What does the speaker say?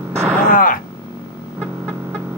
Ah!